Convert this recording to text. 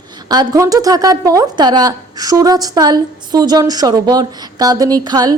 আধ ঘন্টা থাকার পর তারা সুরাজতাল, সুজন সরোবর, কাদনি খাল,